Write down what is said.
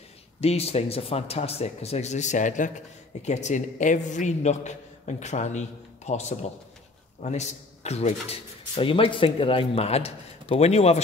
These things are fantastic because, as I said, look, it gets in every nook and cranny possible. And it's great. Now, you might think that I'm mad, but when you have a